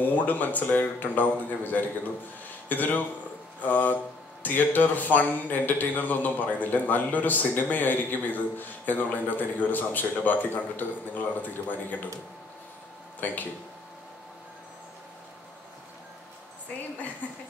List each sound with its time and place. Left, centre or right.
0.0 s speech: left
13.2 s speech: left
17.2 s speech: left